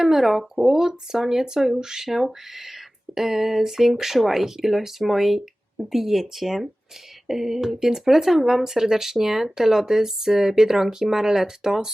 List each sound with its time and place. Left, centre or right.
0.0 s speech: centre
2.0 s speech: centre